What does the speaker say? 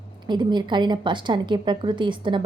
ఇది మీరు కడిన కష్టానికి ప్రకృతి ఇస్తున్న.